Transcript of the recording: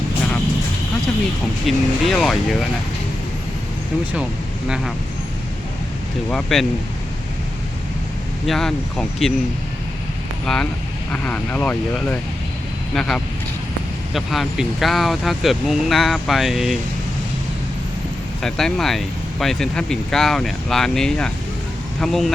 นะครับ ก็จะมีของกินที่อร่อยเยอะนะ ท่านผู้ชมนะครับ ถือว่าเป็น ย่านของกิน ร้านอาหารอร่อยเยอะเลย นะครับ สะพานปิ่นเกล้าถ้าเกิดมุ่งหน้าไป สายใต้ใหม่ไปเซ็นทรัลปิ่นเกล้าเนี่ยร้านนี้อ่ะ ถ้ามุ่ง